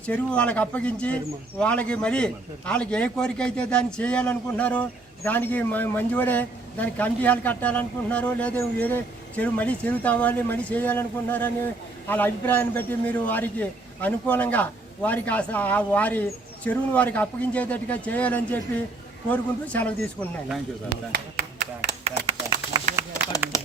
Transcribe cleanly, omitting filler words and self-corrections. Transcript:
చెరువు వాళ్ళకి అప్పగించి వాళ్ళకి మరి వాళ్ళకి ఏ కోరిక అయితే దాన్ని చేయాలనుకుంటున్నారో దానికి మంజూరే దానికి కమిటీ హాల్ కట్టాలనుకుంటున్నారు, లేదా వేరే చెరువు మళ్ళీ చెరువు తవ్వాలి మళ్ళీ చేయాలనుకుంటున్నారని వాళ్ళ అభిప్రాయాన్ని బట్టి మీరు వారికి అనుకూలంగా వారికి వారి చెరువును వారికి అప్పగించేటట్టుగా చేయాలని చెప్పి కోరుకుంటూ సెలవు తీసుకుంటున్నాను. Thank you sir. Thank.